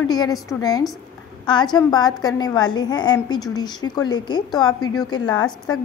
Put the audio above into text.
Dear students, आज हम बात करने वाले हैं एमपी जुडिशरी को लेके, तो आप वीडियो के लास्ट तक।